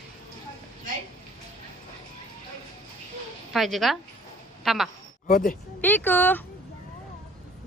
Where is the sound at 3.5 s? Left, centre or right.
Centre.